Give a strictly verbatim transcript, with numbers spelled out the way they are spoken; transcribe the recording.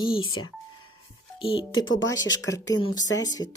Бійся, і ти побачиш картину Всесвіту.